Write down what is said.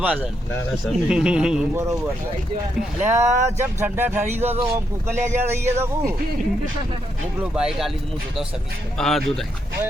પાછળ. ના ના સર. બરોબર છે. એટલે આ ચમ ઠંડા ઠરી ગયો તો આમ કુકલિયા જ્યાં રહી ગયા તો હું પેલો બાઈક આલી, હું જોતો સર્વિસ. હા, જોતાય. ઓય.